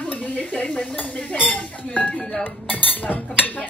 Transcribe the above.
พูดอยู่เฉยๆ เหมือนมันไม่ใช่ที่เรากะปิอะ